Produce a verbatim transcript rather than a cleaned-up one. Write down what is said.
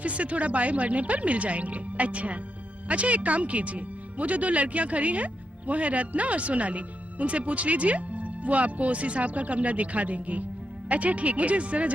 Office से थोड़ा बाएं बढ़ने पर मिल जाएंगे। अच्छा। अच्छा, एक काम कीजिए, वो जो दो लड़कियां खड़ी हैं वो है रत्ना और सोनाली, उनसे पूछ लीजिए, वो आपको उसी साहब का कमरा दिखा देंगी। अच्छा ठीक है। मुझे जरा।